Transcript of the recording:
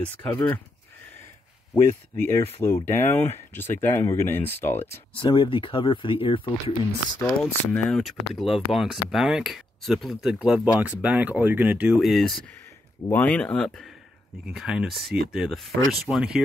This cover with the airflow down, just like that, and we're going to install it. So now we have the cover for the air filter installed. So now to put the glove box back. So to put the glove box back, all you're going to do is line up, you can kind of see it there, the first one here.